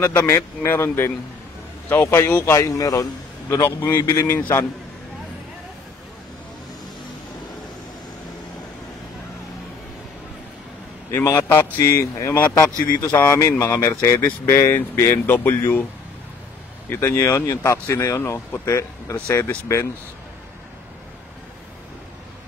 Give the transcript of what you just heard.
Na damit, meron din. Sa ukay-ukay, meron. Doon ako bumibili minsan. Yung mga taxi dito sa amin, mga Mercedes-Benz, BMW. Kita niyo yon, yung taxi na yon, oh, puti, Mercedes-Benz.